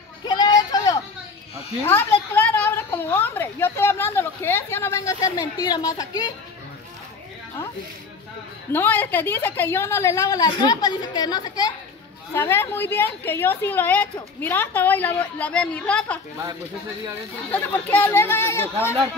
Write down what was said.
¿Qué le he hecho yo? ¿Aquí? Hable claro, hable como hombre. Yo estoy hablando lo que es, ya no vengo a hacer mentiras más aquí. ¿Ah? No, es que dice que yo no le lavo la ropa, dice que no sé qué. Sabes muy bien que yo sí lo he hecho. Mira, hasta hoy lavé mi ropa. Pues ese día dentro. Entonces, ¿por qué alega ella? Deja hablar.